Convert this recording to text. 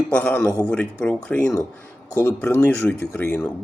Погано говорять про Україну, коли принижують Україну.